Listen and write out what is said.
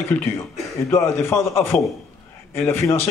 Culture et doit la défendre à fond et la financer.